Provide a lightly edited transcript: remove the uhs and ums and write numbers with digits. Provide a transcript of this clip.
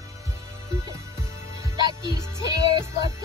That these tears, Lord